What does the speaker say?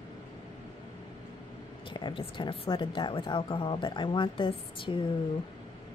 Okay, I've just kind of flooded that with alcohol, but I want this to